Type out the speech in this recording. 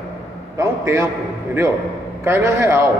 Dá um tempo, entendeu? Cai na real.